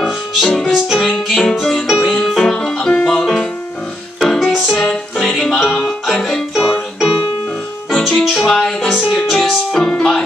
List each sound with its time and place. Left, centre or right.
0.0 s music: centre
7.9 s music: centre
9.0 s music: centre
9.3 s music: centre